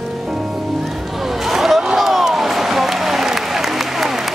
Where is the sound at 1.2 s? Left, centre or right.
Centre.